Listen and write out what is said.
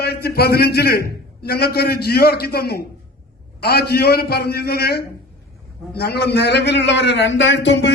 2015 ഞങ്ങൾക്കൊരു ജിയോ ഇറക്കി തന്നു. ആ ജിയോയിൽ പറഞ്ഞിരുന്നത് ഞങ്ങൾ നിലവിലുള്ളവരെ 2009.